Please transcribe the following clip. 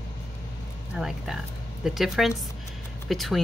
I like that. The difference between